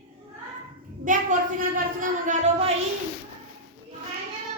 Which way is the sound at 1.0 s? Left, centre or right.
Right.